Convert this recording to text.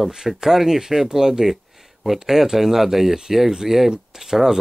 Шикарнейшие плоды. Вот это и надо есть. Я им сразу.